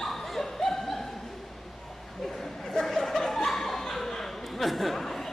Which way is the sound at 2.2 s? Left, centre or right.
Centre.